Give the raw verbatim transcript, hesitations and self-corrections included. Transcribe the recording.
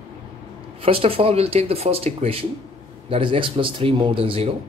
First of all, we'll take the first equation, that is x plus three more than zero.